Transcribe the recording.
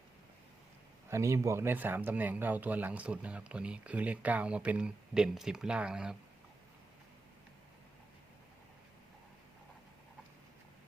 อันนี้บวกได้3ตำแหน่งก็เอาตัวหลังสุดนะครับ ตัวนี้คือเลข9มาเป็นเด่น10ล่างนะครับ